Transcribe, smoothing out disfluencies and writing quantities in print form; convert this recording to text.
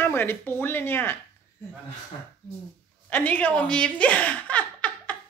เหมือนไอ้ปูนเลยเนี่ย อันนี้ก็อมยิ้มเนี่ย